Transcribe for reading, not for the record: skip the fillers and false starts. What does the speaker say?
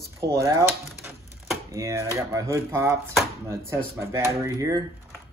Let's pull it out. And I got my hood popped. I'm gonna test my battery here.